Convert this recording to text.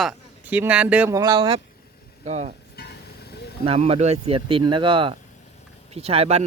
ทีมงานเดิมของเราครับ ก็ นำมาด้วยเสียตินแล้วก็ พี่ชายบ้าน